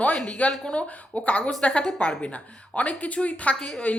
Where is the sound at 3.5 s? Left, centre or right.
Centre.